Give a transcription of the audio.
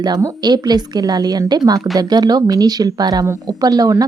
వెళ్దాము. ఏ ప్లేస్కి వెళ్ళాలి అంటే మాకు దగ్గరలో మినీ శిల్పారామం, ఉప్పల్లో ఉన్న